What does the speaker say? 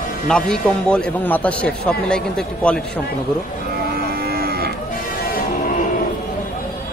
নাভি, কম্বল এবং মাথার শেপ সব মিলাই কিন্তু একটি কোয়ালিটি সম্পন্ন গরু।